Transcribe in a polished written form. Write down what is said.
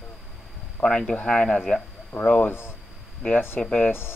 Con anh thứ hai là gì ạ? Rose DHCP.